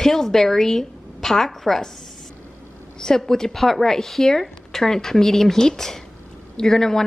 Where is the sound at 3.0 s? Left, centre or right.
Centre.